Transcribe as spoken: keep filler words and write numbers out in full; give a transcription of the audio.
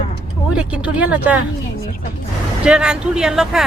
โอ้ยได้กินทุเรียนแล้วจ้ะ เจอร้านทุเรียนแล้วค่ะ